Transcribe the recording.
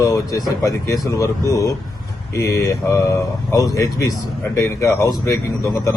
వచ్చేసి 10 కేసుల వరకు ఈ హౌస్ హెచ్బీస్ అంటే ఇంకా హౌస్ బ్రేకింగ్ దొంగతనం.